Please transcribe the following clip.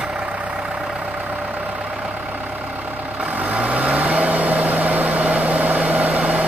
(no speech)